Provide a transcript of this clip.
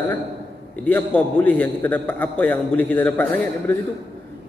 Lah. Jadi apa boleh yang kita dapat, apa yang boleh kita dapat sangat daripada situ?